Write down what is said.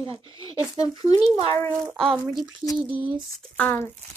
It's the Punimaru reproduced.